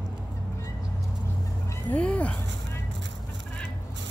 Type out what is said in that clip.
Yeah.